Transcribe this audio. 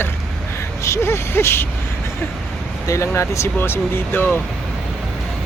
Sheesh! Hintay lang natin si Bossing dito.